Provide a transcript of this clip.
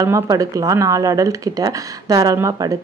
படுக்கலாம். 4 adult கிட்ட தாராளமாக படுக்கலாம்.